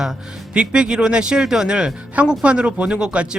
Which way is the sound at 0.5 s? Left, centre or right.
Centre.